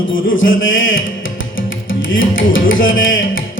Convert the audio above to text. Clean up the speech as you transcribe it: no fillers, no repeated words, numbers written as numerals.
പുരുഷനെ, ഈ പുരുഷനെ.